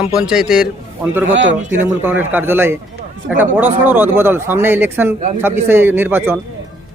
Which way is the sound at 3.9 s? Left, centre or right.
Centre.